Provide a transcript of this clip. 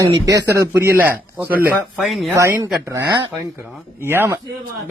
நீ பேசுறது புரியல, சொல்லு. Fine, yeah. Fine கட்டுறேன். Fine करो. ஏன்?